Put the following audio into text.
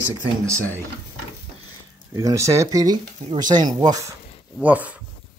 Basic thing to say. You're going to say it, Petey? You were saying woof, woof.